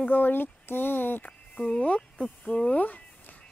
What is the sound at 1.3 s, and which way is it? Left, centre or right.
Speech, left.